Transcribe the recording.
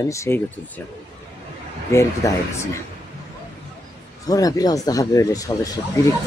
Şey götüreceğim. Vergi dairesine. Sonra biraz daha böyle çalışıp biriktirip.